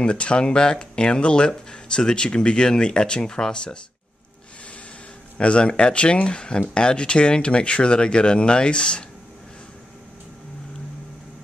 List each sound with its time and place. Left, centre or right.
0.0 s speech: left
5.4 s speech: left